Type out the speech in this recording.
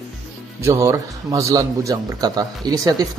Johor, Mazlan Bujang berkata, inisiatif